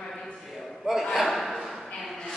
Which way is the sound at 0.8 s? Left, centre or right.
Centre.